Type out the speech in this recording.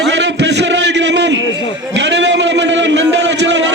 గారు పెసరాయి గ్రామం, గడివేముల మండలం, నంద్యాల జిల్లా.